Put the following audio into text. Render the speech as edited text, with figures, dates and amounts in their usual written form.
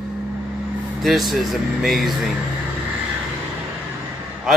This is amazing. I